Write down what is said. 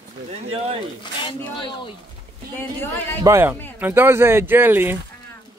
Desde hoy. Vaya, entonces, Jelly.